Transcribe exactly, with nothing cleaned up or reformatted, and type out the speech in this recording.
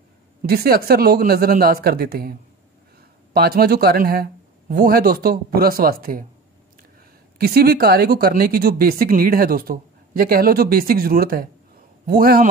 जिसे अक्सर लोग नज़रअंदाज कर देते हैं। पांचवा जो कारण है वो है दोस्तों बुरा स्वास्थ्य। किसी भी कार्य को करने की जो बेसिक नीड है दोस्तों, या कह लो जो बेसिक ज़रूरत है, वो है हम।